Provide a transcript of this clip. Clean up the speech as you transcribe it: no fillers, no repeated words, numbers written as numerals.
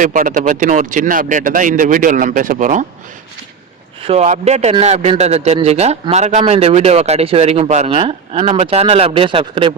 படத்தை பற்றின ஒரு சின்ன அப்டேட்டை தான் இந்த வீடியோவில் நம்ம பேச போகிறோம். ஸோ அப்டேட் என்ன அப்படின்றத தெரிஞ்சுக்க மறக்காமல் இந்த வீடியோவை கடைசி வரைக்கும் பாருங்கள். நம்ம சேனலை அப்படியே சப்ஸ்கிரைப்.